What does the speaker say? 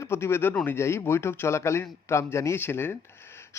প্রতিবেদন অনুযায়ী বৈঠক চলাকালীন ট্রাম্প জানিয়েছিলেন,